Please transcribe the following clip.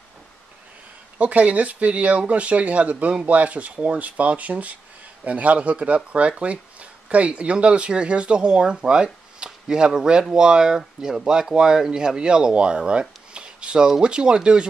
Okay, in this video we're going to show you how the Boomblaster's horns functions and how to hook it up correctly. Okay, you'll notice here, here's the horn, right? You have a red wire, you have a black wire, and you have a yellow wire, right? So what you want to do is you